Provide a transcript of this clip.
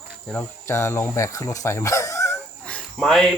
เดี๋ยวเราจะลองแบกขึ้นรถไฟมา ไม้